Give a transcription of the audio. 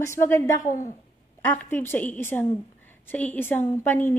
Mas maganda kung active sa iisang paniniwala.